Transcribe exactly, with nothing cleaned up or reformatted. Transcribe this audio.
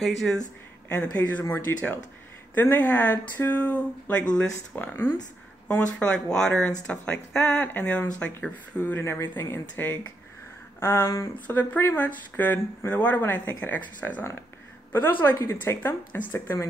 Pages, and the pages are more detailed. Then they had two like list ones. One was for like water and stuff like that, and the other one's like your food and everything intake. Um, so they're pretty much good. I mean, the water one I think had exercise on it. But those are like you can take them and stick them in.